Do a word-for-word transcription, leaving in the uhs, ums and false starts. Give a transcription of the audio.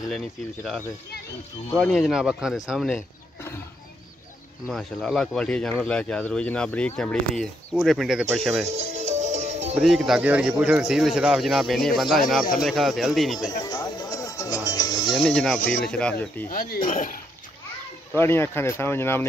लेनी सील शराफ है तुहाडियां जनाब अखां दे सामने। माशाअल्लाह आला क्वालिटी जानवर लैके हाज़िर होई जनाब। बरीक चमड़ी दी है, पूरे पिंडे ते पशम है, बरीक धागे वर्गी पूछ सील शराफ जनाब। इन्नी बंदा जनाब थल्ले खड़ा ते हलदी नहीं पई। माशाअल्लाह जी, इन्नी जनाब सील शराफ झोटी तुहाडियां अखां दे सामने जनाब।